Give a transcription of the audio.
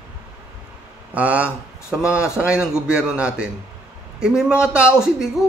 Sa mga sangay ng gobyerno natin, eh may mga tao si Digong.